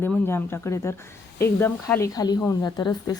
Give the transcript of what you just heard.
म्हणजे आमच्याकडे तर एकदम खाली खाली होऊन जातं रस्ते.